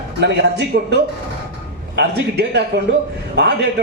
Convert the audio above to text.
ನನಗೆ ಅರ್ಜಿ ಕೊಟ್ಟು, ಅರ್ಜಿಗೆ ಡೇಟ್ ಹಾಕೊಂಡು ಆ ಡೇಟ್.